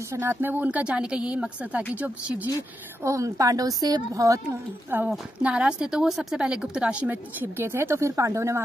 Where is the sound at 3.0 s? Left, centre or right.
Right.